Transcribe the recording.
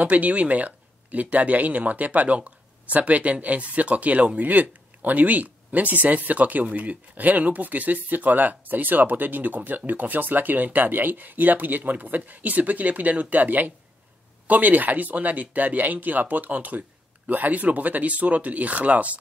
On peut dire oui, mais les tabi'in ne mentaient pas, donc ça peut être un thiqa qui est là au milieu. On dit oui, même si c'est un thiqa qui est au milieu. Rien ne nous prouve que ce thiqa-là, c'est-à-dire ce rapporteur digne de confiance-là qui est un tabi'i, il a pris directement du prophète. Il se peut qu'il ait pris d'un autre tabi'i. Combien de hadiths on a des tabi'in qui rapportent entre eux? Le hadith où le prophète a dit Surat al-Ikhlas.